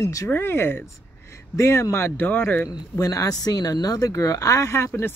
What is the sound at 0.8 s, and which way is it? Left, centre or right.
Speech, left.